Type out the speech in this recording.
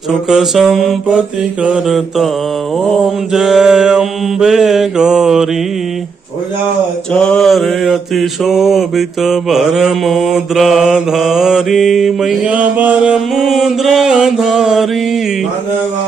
सुख संपत्ति करता। ओम जय अम्बे गौरी। चार अति शोभित वर मुद्राधारी, मैया वर मुद्राधारी।